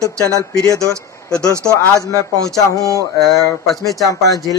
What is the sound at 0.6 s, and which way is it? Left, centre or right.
Speech, left.